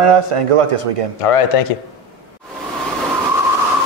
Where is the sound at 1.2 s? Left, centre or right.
Left.